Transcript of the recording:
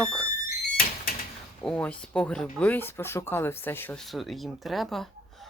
Ось, погреблись, пошукали все, що їм треба.